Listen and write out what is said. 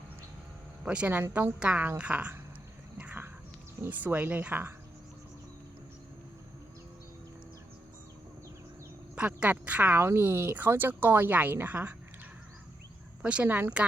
เพราะฉะนั้นต้องกางค่ะ นะคะ นี่สวยเลยค่ะ ผักกาดขาวนี่เขาจะกอใหญ่นะคะ เพราะฉะนั้นการ